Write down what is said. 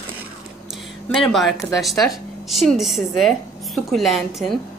Merhaba arkadaşlar. Şimdi size sukulentin